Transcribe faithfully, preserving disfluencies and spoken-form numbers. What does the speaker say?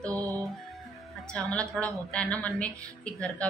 तो अच्छा मतलब थोड़ा होता है ना मन में कि घर का।